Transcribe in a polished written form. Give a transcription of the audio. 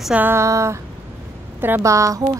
Sa trabaho.